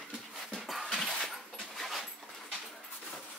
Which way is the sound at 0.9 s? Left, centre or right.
Centre.